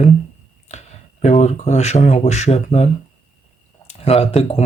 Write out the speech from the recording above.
ব্যবহার করার সময় অবশ্যই আপনার রাতে ঘুমানোর।